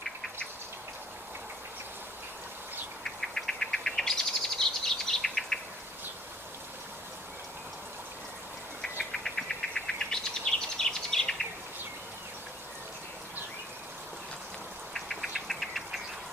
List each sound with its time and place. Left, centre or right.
3.0 s bird: centre
9.1 s bird: centre
15.0 s engine knocking: centre